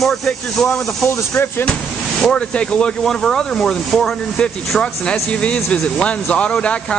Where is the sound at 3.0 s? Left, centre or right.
Centre.